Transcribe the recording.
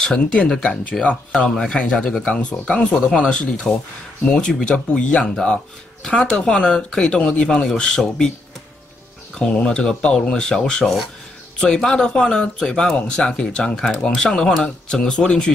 沉淀的感觉啊。那我们来看一下这个钢索，钢索的话呢是里头模具比较不一样的啊。它的话呢可以动的地方呢有手臂，恐龙的这个暴龙的小手，嘴巴的话呢，嘴巴往下可以张开，往上的话呢，整个缩进去。